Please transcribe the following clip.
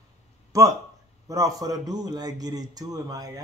But without further ado, let's get into it, my guy.